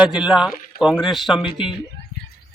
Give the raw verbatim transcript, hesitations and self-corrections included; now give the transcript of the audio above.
જિલ્લા કોંગ્રેસ સમિતિ.